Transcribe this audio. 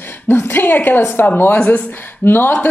Não tem aquelas famosas notas.